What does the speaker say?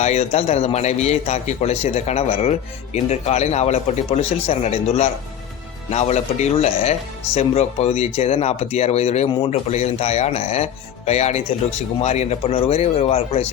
ஆயுதத்தால் தனது மனைவியை தாக்கி கொலை செய்த கணவர் இன்று காலை நாவலப்பட்டி போலீசில் சரணடைந்துள்ளார். நாவலப்பட்டியில் உள்ள செம்ரோக் பகுதியைச் சேர்ந்த 46 வயதுடைய 3 பிள்ளைகளின் தாயான கயானி தில்ருக்ஷி குமாரி என்ற பெண்ணொருவரை இவ்வாறு கொலை.